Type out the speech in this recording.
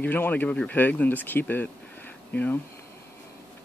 If you don't want to give up your pig, then just keep it, you know?